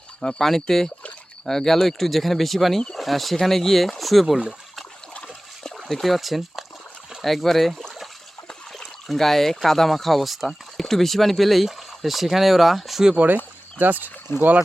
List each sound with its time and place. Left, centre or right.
0.3 s speech: centre
5.9 s speech: centre
8.4 s a sound: centre
9.6 s speech: centre
13.1 s speech: right
14.3 s speech: left